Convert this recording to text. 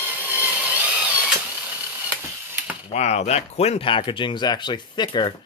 Wow, that Quinn packaging is actually thicker.